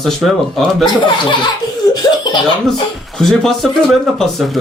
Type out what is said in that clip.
Paslaşmaya bak. Anam ben de pas yapıyorum. Yalnız Kuzey pas yapıyor, ben de pas yapıyorum.